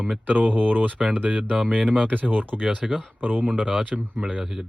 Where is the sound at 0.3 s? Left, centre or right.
Right.